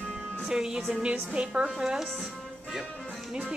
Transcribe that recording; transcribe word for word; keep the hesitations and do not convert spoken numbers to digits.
So you're using newspaper for this? Yep. Newspaper.